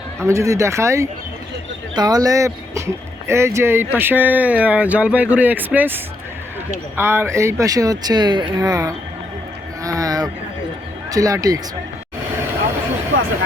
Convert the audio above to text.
আমি যদি দেখাই তাহলে এই যে এই পাশে জলপাইগুড়ি এক্সপ্রেস, আর এই পাশে হচ্ছে চিলাহাটি এক্সপ্রেস।